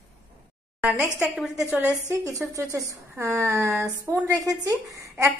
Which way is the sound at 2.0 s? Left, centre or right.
Right.